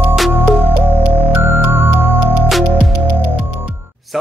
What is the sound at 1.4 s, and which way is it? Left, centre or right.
Music, right.